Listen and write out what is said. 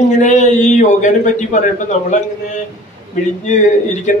ഇങ്ങനെ ഈ യോഗേനെ പറ്റി പറയുമ്പോൾ നമ്മളങ്ങനെ മിഴിഞ്ഞ് ഇരിക്കേണ്ട.